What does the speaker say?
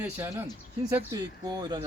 에키네시아는 흰색도 있고 이런